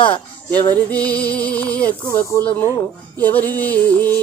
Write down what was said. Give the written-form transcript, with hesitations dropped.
ఎవరిది ఎక్కువ కులము, ఎవరిది?